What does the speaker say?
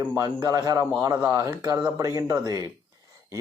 மங்களகரமானதாக கருதப்படுகின்றது.